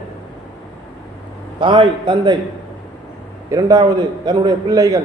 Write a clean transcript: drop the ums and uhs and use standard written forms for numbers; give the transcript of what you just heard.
தாய் தந்தை, இரண்டாவது தன்னுடைய பிள்ளைகள்.